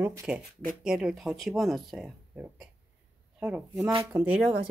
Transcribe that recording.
이렇게 몇 개를 더 집어넣었어요. 이렇게 서로 요만큼 내려가서.